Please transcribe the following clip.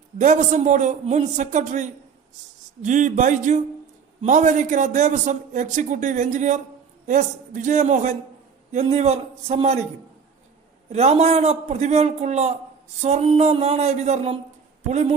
Devaswom board മുൻ secretary G Baiju, Mavelikkara Devaswom executive engineer S Vijayamohan എന്നിവർ സമ്മാനിക്കും. രാമായണ പ്രതിഭകൾക്കുള്ള സ്വർണ്ണ നാണയ വിതരണം.